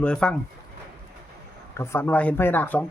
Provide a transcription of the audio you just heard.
รวยฟัง ก็ฝันว่าเห็นพญานาคสอง